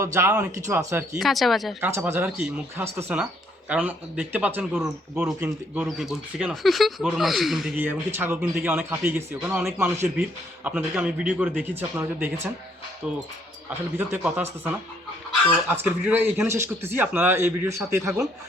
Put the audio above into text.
যা অনেক কিছু আছে আর কি, কাঁচা বাজার। কাঁচা বাজার আর কি, মুখে আসতেছে না, কারণ দেখতে পাচ্ছেন গরু গরু কিনতে, গরু কি বলতেছি কেন, গরুর মাংস কিনতে গিয়ে এমনকি ছাগল কিনতে গিয়ে অনেক হাঁপিয়ে গেছি। ওখানে অনেক মানুষের ভিড়, আপনাদেরকে আমি ভিডিও করে দেখিয়েছি, আপনারা হয়তো দেখেছেন। তো আসলে ভিতর থেকে কথা আসতেছে না। তো আজকের ভিডিওটা এখানে শেষ করতেছি, আপনারা এই ভিডিওর সাথেই থাকুন।